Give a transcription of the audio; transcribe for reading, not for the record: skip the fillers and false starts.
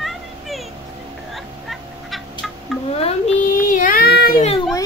Mami, ay, me duele.